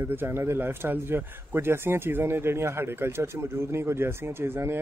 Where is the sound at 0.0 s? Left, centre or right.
Right.